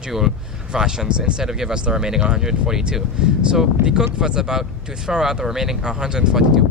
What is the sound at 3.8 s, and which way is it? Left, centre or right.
Speech, right.